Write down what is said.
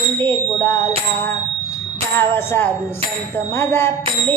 पुंडलिक बुडाला. धावा साधू संत माझा पुंडलिक.